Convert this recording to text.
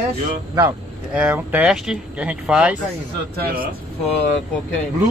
Não, é um teste que a gente faz. This is a test for cocaine.